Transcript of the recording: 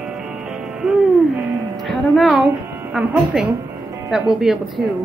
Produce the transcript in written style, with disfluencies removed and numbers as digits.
I don't know. I'm hoping that we'll be able to